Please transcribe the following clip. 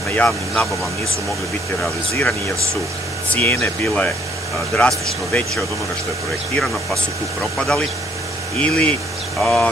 Na javnim nabavama nisu mogli biti realizirani jer su cijene bile drastično veće od onoga što je projektirano, pa su tu propadali. Ili